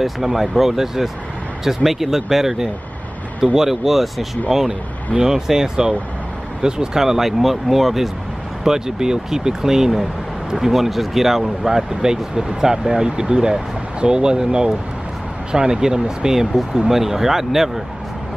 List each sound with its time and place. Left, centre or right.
0.0 s speech: centre